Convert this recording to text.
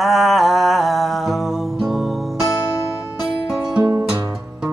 Hold.